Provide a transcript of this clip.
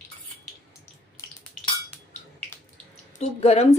तूप गरम.